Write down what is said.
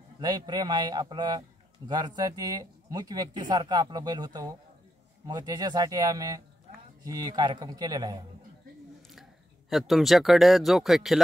लई प्रेम आहे. आपलं घरचं ती मुख्य व्यक्तीसारखं आपलं बैल होतं हो. मग त्याच्यासाठी आम्ही ही कार्यक्रम केलेला आहे. तुमच्याकडे जो खिलार.